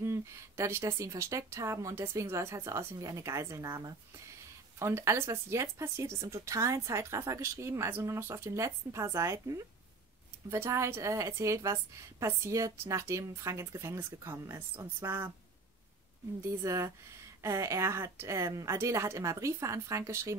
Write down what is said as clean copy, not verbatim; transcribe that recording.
Dadurch, dass sie ihn versteckt haben, und deswegen soll es halt so aussehen wie eine Geiselnahme. Und alles, was jetzt passiert, ist im totalen Zeitraffer geschrieben, also nur noch so auf den letzten paar Seiten wird halt erzählt, was passiert, nachdem Frank ins Gefängnis gekommen ist. Und zwar Adele hat immer Briefe an Frank geschrieben.